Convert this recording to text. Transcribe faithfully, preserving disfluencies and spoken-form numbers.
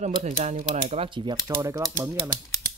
Rất là mất thời gian, nhưng con này các bác chỉ việc cho đây các bác bấm cho em này.